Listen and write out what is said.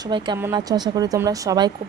সবাই কেমন আছো? আশা করি তোমরা সবাই খুব